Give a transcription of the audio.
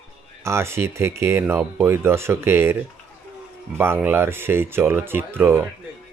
80 থেকে 90 দশকের বাংলার সেই চলচ্চিত্র।